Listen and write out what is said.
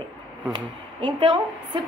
Uhum. Então, se